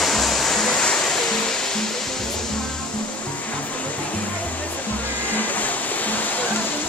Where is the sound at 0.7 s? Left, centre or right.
Left.